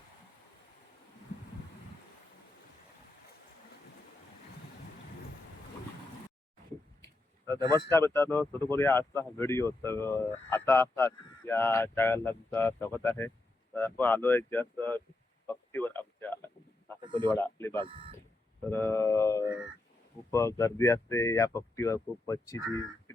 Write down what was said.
तर नमस्कार मित्रांनो, सुरू करूया आजचा हा व्हिडिओ. तर आता असाच या चॅनलला तुमचं स्वागत आहे. तर आपण आलो आहे जस्ट पक्षीवर आमच्या कोळीवाडा अलिबाग. तर खूप गर्दी असते या पक्षीवर, खूप मच्छीची.